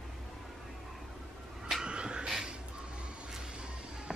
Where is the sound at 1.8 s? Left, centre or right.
Right.